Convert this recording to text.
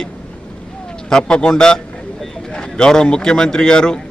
తప్పకుండా గౌరవ ముఖ్యమంత్రి గారు.